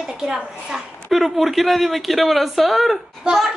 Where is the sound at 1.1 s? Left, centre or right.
Centre.